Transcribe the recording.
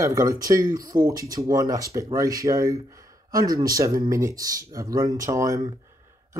We've got a 2:40 to 1 aspect ratio, 107 minutes of runtime, and